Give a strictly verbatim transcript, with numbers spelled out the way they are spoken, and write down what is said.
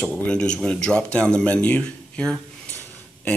So what we're gonna do is we're gonna drop down the menu here.